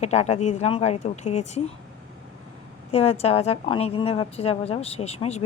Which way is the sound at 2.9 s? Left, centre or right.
Left.